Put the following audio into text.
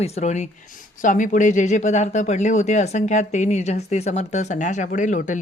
विसरोनी. स्वामी पुढे जे जे पदार्थ पडले होते असंख्यात, ते निजहस्ते समर्थ संन्याशापुढे लोटले.